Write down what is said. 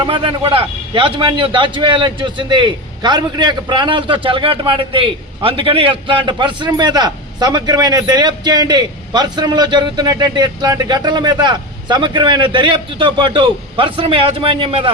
ప్రమాదాన్ని కూడా యాజమాన్యం దాచివేయాలని చూసింది. కార్మికుడి యొక్క ప్రాణాలతో చెలగాటమాడింది. అందుకని ఇట్లాంటి పరిశ్రమ మీద సమగ్రమైన దర్యాప్తు చేయండి. పరిశ్రమలో జరుగుతున్నటువంటి ఇట్లాంటి ఘటనల మీద సమగ్రమైన దర్యాప్తుతో పాటు పరిశ్రమ యాజమాన్యం మీద.